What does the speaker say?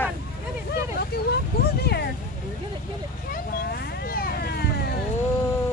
Get it, get it. Okay, walk, go there. Get it, get it. Wow. Oh.